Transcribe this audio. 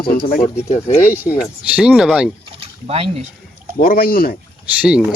দিতে আছে এই শিং মাছ। শিং না বাইং? বাইং। বড় বাইং মনে হয়। শিং।